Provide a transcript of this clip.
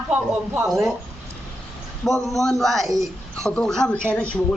พร้อมอมพร้อมเลย โอ้ บ่แม่นว่าไอ้เอาทองคำใส่ในขี้มูก